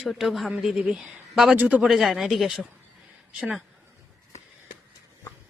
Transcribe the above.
ছোট ভামরি দিবি। বাবা জুতো পরে যায় না, এদিকে এসো শোনা।